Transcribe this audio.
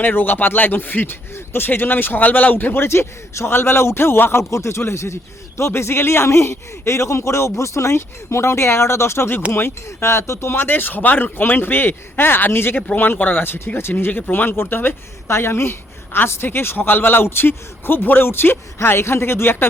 মানে রোগা পাতলা একদম ফিট। তো সেই জন্য আমি সকালবেলা উঠে পড়েছি, সকালবেলা উঠে ওয়ার্কআউট করতে চলে এসেছি। তো বেসিক্যালি আমি এইরকম করে অভ্যস্ত নাই, মোটামুটি 11টা 10টা অবধি ঘুমাই। তো তোমাদের সবার কমেন্ট পেয়ে, হ্যাঁ, আর নিজেকে প্রমাণ করার আছে, ঠিক আছে, নিজেকে প্রমাণ করতে হবে। তাই আমি আজ থেকে সকালবেলা উঠছি, খুব ভোরে উঠছি। হ্যাঁ, এখান থেকে দুই একটা।